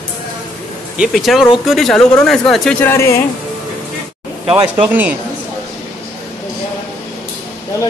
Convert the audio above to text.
ये पिक्चर को रोक क्यों दी, चालू करो ना इसको, अच्छी पिक्चर आ रही है। क्या हुआ, स्टॉक नहीं है?